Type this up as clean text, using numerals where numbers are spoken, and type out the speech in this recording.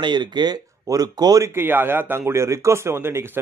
ஆணையருக்கு ஒரு கோரிக்கையாக தங்களுடைய ரிக்வஸ்ட்டை வந்து இன்னைக்கு.